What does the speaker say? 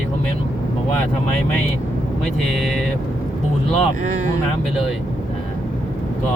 คอมเมนต์บอกว่าทำไมไม่เทปูนรอบห้องน้ำไปเลยนะ ก็